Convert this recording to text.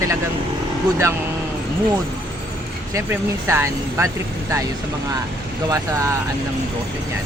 Talagang good ang mood. Siyempre minsan, bad trip din tayo sa mga gawa sa ano ng negosyo niyan.